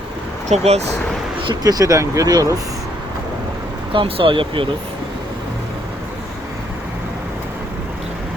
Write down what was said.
Çok az şu köşeden görüyoruz. Tam sağ yapıyoruz.